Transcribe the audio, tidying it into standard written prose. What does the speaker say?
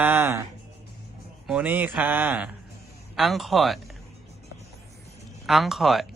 โมนี่ค่ะ อังคอย อังคอย